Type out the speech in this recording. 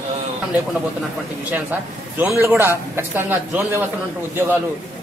లేకుండా పోతున్నటువంటి విషయం సార్. జోన్లు కూడా ఖచ్చితంగా జోన్ వ్యవస్థలో ఉన్న ఉద్యోగాలు.